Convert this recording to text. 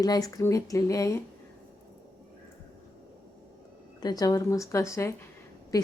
Ice cream घेतलेली आहे. त्याच्यावर मस्त असे.